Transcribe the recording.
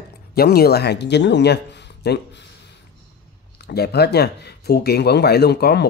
Giống như là hàng 99 luôn nha. Đấy. Đẹp hết nha. Phụ kiện vẫn vậy luôn, có một.